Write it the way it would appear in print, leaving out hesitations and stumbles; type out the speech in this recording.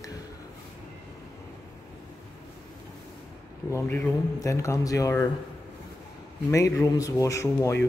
Laundry room. Then comes your maid room's washroom, or you